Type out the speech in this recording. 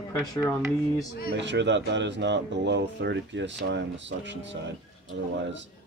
Pressure on these. Make sure that that is not below 30 psi on the suction side. Otherwise,